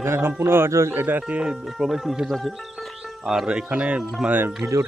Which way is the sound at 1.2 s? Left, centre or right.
Centre.